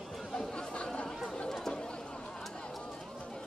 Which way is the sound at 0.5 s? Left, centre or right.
Left.